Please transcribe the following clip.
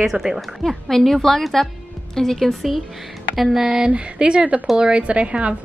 Here's what they look like. Yeah, my new vlog is up, as you can see. And then these are the Polaroids that I have.